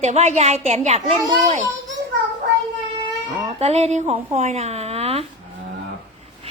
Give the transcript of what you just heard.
แต่ว่ายายแตนอยากเล่นด้วย อ๋อตะเล่นี่ของพลอยนะ ครับ